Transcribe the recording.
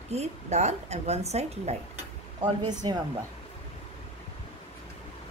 Keep dark and one side light. Always remember.